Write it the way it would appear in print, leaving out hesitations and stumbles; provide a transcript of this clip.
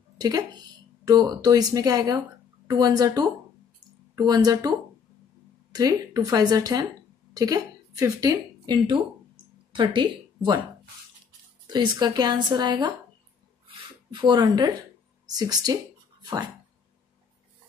ठीक है, तो इसमें क्या आएगा, 2 1 ज़ा 2, 2 1 ज़ा 2, 3 2 5 ज़ा 10, ठीक है, 15 इंटू 31, तो इसका क्या आंसर आएगा, 465।